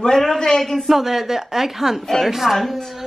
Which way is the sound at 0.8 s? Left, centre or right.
Centre.